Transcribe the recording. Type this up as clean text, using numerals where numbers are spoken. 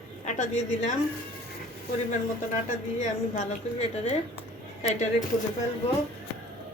আটা দিয়ে দিলাম পরিমাণ মতন। আটা দিয়ে আমি ভালো করে এটারে কাইটারে খুলে ফেলবো।